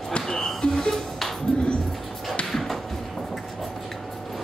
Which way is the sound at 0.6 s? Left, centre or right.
Left.